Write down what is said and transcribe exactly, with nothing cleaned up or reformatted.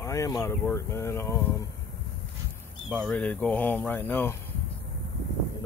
I am out of work, man. Um, about ready to go home right now. You